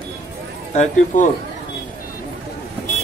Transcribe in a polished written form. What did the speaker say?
34.